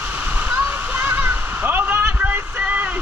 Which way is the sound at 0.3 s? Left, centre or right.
Centre.